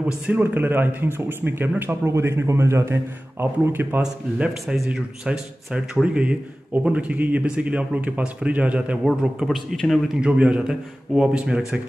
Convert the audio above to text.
वो silver colour है I think so. उसमें कैबिनेट्स आप लोगों को देखने को मिल जाते हैं। आप लोगों के पास लेफ्ट साइड जो साइड छोड़ी गई है, ओपन रखी गई है, बेसिकली आप लोगों के पास फ्रिज आ जाता है, wardrobe, cupboards, each and everything जो भी आ जाता है वो आप इसमें रख सकते हैं।